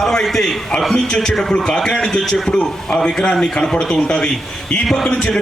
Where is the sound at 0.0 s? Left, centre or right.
Centre.